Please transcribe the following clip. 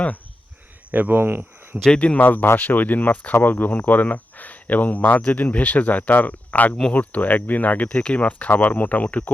এবং যেই দিন মাছ ভাসে ওই দিন মাছ খাবার গ্রহণ করে না, এবং মাছ যেদিন ভেসে যায় তার আগ মুহূর্ত একদিন আগে থেকেই মাছ খাবার মোটামুটি।